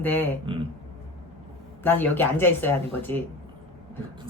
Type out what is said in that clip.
근데 나는 여기 앉아 있어야 하는 거지.